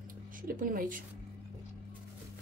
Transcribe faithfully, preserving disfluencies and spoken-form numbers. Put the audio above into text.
Și le punem aici.